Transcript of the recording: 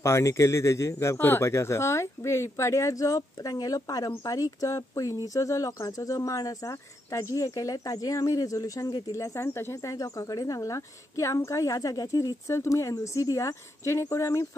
पाहणी केली तेजी काय करपाची आसा? हय, वेळीपाड्यार जो तांगेलो पारंपारीक जो पयलींचो जो लोकांचो जो मांड आसा ताजी हें केलें, ताजें आमी रेजोल्युशन घेतिल्लें आसा. आनी तशेंच हांवें लोकां कडेन सांगलां की आमकां ह्या जाग्याची रितसर तुमी NOC दिया, जेणे करून आमी.